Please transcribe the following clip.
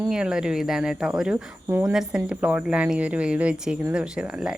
ഭംഗിയുള്ളൊരു വീടാണ് കേട്ടോ. ഒരു 3.5 സെൻറ്റ് പ്ലോട്ടിലാണ് ഈ ഒരു വീട് വെച്ചേക്കുന്നത്. പക്ഷേ നല്ല